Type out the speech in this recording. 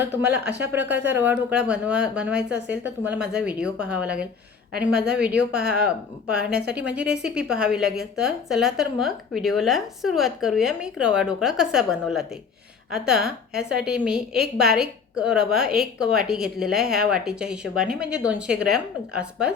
जर तुम्हाला अशा प्रकारचा रवा ढोकळा बनवायचा असेल तर तुम्हाला माझा व्हिडिओ पाहावा लागेल आणि माझा व्हिडिओ पाहण्यासाठी माझी रेसिपी पाहावी लागेल. तर चला तर मग व्हिडिओला सुरुवात करूया, मी रवा ढोकळा कसा बनवला ते. आता ह्यासाठी मी एक बारीक रवा एक वाटी घेतलेला आहे. ह्या वाटीच्या हिशोबाने म्हणजे 200 ग्रॅम आसपास.